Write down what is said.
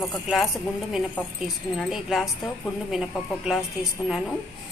ఒక గ్లాసు గుండు మినపప్పు తీసుకున్నాను. ఈ గ్లాస్తో గుండు మినపప్పు ఒక గ్లాస్ తీసుకున్నాను.